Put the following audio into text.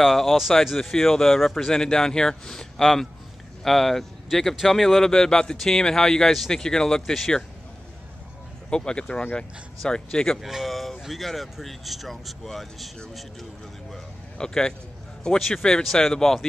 All sides of the field represented down here. Jakeb, tell me a little bit about the team and how you guys think you're going to look this year. Oh, I got the wrong guy. Sorry, Jakeb. We got a pretty strong squad this year. We should do really well. Okay. What's your favorite side of the ball?